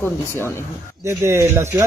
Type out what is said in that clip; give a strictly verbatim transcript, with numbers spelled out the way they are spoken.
Condiciones. Desde la ciudad.